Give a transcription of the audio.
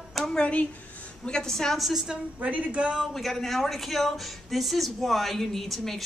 I'm ready. We got the sound system ready to go. We got an hour to kill. This is why you need to make